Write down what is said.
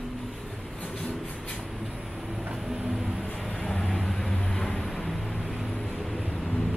(no speech)